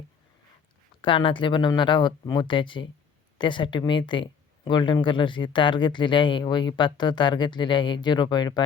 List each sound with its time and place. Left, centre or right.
1.0 s speech: left